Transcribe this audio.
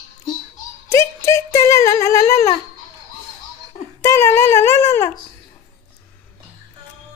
تي تي تا لا لا لا لا لا لا لا لا لا لا لا.